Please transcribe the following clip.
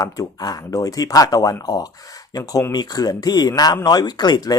จุอ่าง โดยที่ภาคตะวันออก ยังคงมีเขื่อนที่น้ำน้อยวิกฤตเลย